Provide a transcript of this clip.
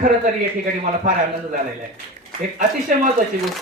खरं तर या ठिकाणी मला फार आनंद झालेला आहे. एक अतिशय महत्वाची गोष्ट.